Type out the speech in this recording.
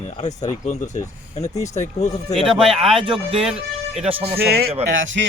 28 তারিখ পর্যন্ত শেষ, মানে 30 তারিখ পর্যন্ত। এটা ভাই আয়োজকদের এটা সমস্যা হতে পারে।